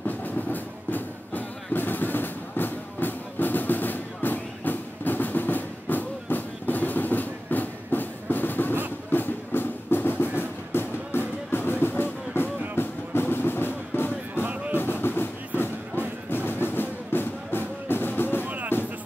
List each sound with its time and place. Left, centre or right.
0.0 s music: left
14.4 s music: right
14.8 s music: left
18.4 s music: right